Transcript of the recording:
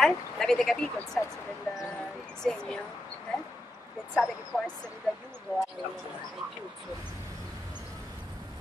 L'avete capito il senso del disegno? Pensate che può essere d'aiuto ai più, insomma.